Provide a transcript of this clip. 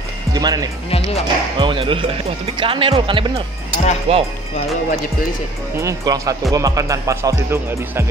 Gimana nih? Punya dulu, Bang. Oh, punya dulu. Wah, tapi kane, Rul, kane bener. Parah. Wow. Wah, lo wajib beli sih. Kurang satu. Gue makan tanpa saus itu nggak bisa.